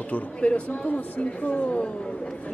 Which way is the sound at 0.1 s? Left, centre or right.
Left.